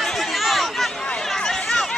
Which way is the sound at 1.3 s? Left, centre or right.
Centre.